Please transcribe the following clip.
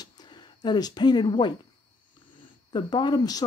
that is painted white. The bottom